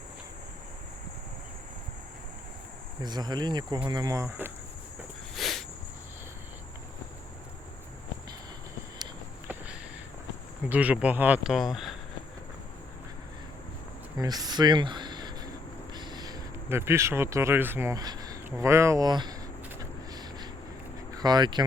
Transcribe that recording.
І взагалі нікого нема. Дуже багато місцин для пішого туризму, вело, хайкінг.